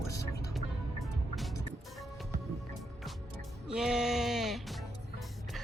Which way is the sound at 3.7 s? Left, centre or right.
Centre.